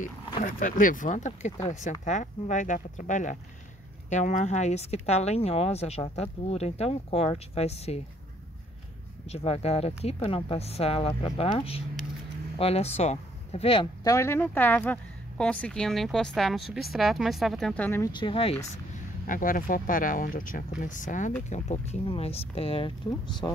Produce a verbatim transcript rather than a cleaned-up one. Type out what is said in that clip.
Levanta, porque para sentar não vai dar para trabalhar. É uma raiz que tá lenhosa já, tá dura. Então o corte vai ser devagar aqui, para não passar lá para baixo. Olha só, tá vendo? Então ele não tava conseguindo encostar no substrato, mas estava tentando emitir raiz. Agora eu vou parar onde eu tinha começado, que é um pouquinho mais perto, só.